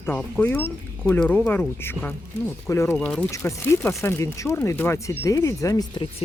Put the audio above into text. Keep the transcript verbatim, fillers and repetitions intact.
Ставкою кольорова ручка. Ну, от кольорова ручка світла, сам він чорний, двадцять дев'ять замість тридцяти.